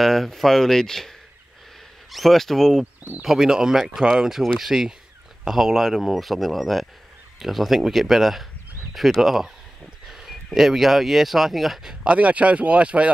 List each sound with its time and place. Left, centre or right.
0.0 s speech: centre
12.1 s speech: right